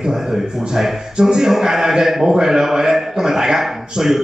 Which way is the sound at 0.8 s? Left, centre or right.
Centre.